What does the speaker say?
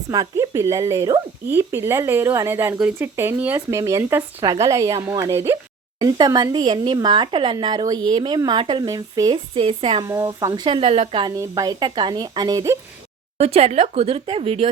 మాకు పిల్లలు లేరు. ఈ పిల్లలు లేరు అనే దాని గురించి 10 ఇయర్స్ మేము ఎంత స్ట్రగల్ అయ్యాము అనేది, ఎంతమంది ఎన్ని మాటలు అన్నారు, ఏమేం మాటలు మేము ఫేస్ చేసాము ఫంక్షన్లలో కానీ బయట కానీ అనేది ఫ్యూచర్లో కుదిరితే వీడియో.